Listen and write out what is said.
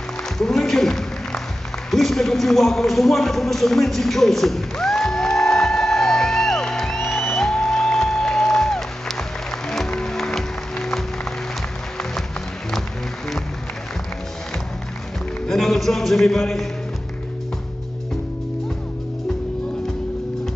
From Lincoln, please make a few welcome the wonderful Mr. Lindsay Coulson. And on the drums, everybody.